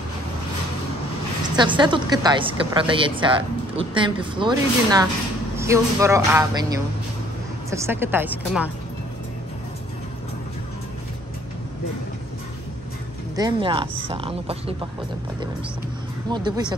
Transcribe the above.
Це все тут китайське продається у Темпі, Флориді на Хілсборо Авеню. Це все китайське, ма. Де м'ясо? А ну пошли походимо, подивимося. О, дивися.